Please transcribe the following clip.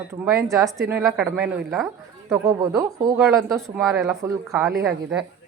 ತುಂಬ ಏನು ಜಾಸ್ತಿನೂ ಇಲ್ಲ, ಕಡಿಮೆನೂ ಇಲ್ಲ, ತೊಗೋಬೋದು. ಹೂಗಳಂತೂ ಸುಮಾರೆಲ್ಲ ಫುಲ್ ಖಾಲಿ ಆಗಿದೆ.